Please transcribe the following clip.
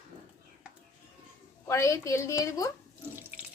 কড়াইয়ে তেল দিয়ে দেবো।